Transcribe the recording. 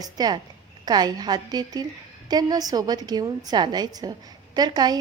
रस्त्यात काही हात देतील त्यांना सोबत घेऊन चालायचं, तर काही.